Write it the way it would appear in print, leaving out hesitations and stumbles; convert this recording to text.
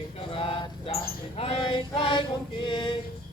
กราชจะไม่ให้ใครคมขี